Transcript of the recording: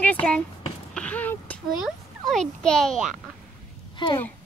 Your turn. Truth or dare? Who?